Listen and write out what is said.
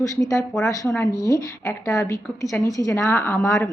সুস্মিতার পড়াশোনা নিয়ে একটা বিজ্ঞপ্তি জানিয়েছে যে না, আমার।